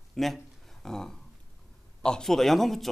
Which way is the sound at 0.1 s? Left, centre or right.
Centre.